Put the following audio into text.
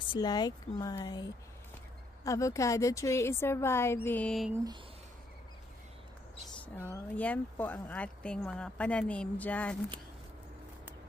Like my avocado tree is surviving. So, yan po ang ating mga pananim dyan.